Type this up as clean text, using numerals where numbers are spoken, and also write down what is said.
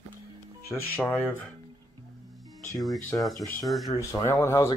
Just shy of 2 weeks after surgery. So Alan, how's it